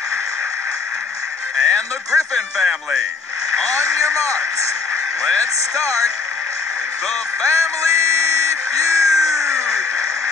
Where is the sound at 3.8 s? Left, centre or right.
Right.